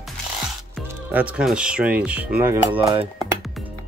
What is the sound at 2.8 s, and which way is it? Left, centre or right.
Speech, centre.